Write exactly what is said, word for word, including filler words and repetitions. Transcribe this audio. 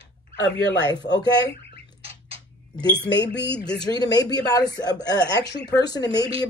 Of your life, okay? This may be, this reading may be about an actual person. It may be